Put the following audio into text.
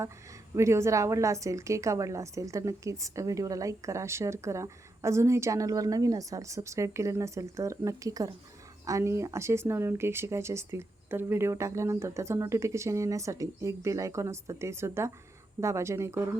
Video जर आवडला असेल, केक आवडला असेल तर नक्कीच व्हिडिओला लाईक करा, शेअर करा. अजूनही चॅनलवर नवीन असाल, सबस्क्राईब केलेलं नसेल तर नक्की करा. आणि असेच नवनवीन केक शिकायचे असतील तर व्हिडिओ टाकल्यानंतर त्याचं नोटिफिकेशन येण्यासाठी एक बेल आयकॉन असतं, ते सुद्धा दाबा, जेणेकरून.